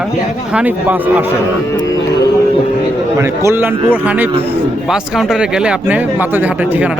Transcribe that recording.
হানিফ বাস আসে, মানে কল্যাণপুর হানিফ বাস কাউন্টারে গেলে আপনি মাতাজি হাটের ঠিকানাটা।